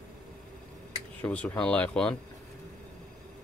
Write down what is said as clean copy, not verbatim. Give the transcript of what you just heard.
شوفوا سبحان الله يا اخوان.